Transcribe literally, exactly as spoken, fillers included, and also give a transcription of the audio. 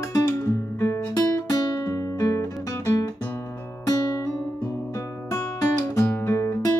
(no speech)